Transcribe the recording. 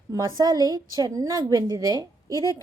ಮಸಾಲೆ ಚೆನ್ನಾಗಿ ಬೆಂದಿದೆ. ಇದಕ್ಕೆ.